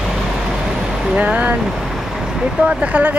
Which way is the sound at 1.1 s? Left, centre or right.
Right.